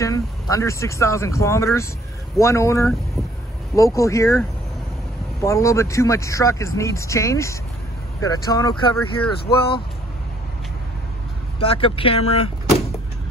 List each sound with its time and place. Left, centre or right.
0.0 s speech: centre
11.6 s speech: left